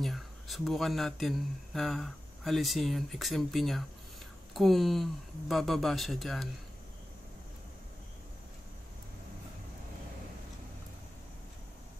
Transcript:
Niya. Subukan natin na alisin yung XMP niya kung bababa siya dyan.